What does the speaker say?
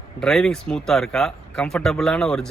driving ஸ்மூத்தாக இருக்கா, கம்ஃபர்டபுளான ஒரு